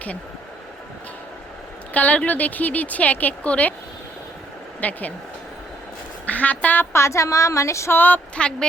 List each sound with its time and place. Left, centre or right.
1.9 s speech: left
4.8 s speech: left
6.2 s speech: left
6.9 s speech: left
7.9 s speech: left
8.4 s speech: centre